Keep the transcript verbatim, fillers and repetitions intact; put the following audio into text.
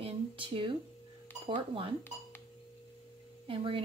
Into port one, and we're gonna